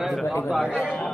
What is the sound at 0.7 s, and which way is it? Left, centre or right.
Speech, left.